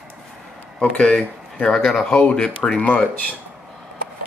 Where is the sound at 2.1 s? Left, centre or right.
Centre.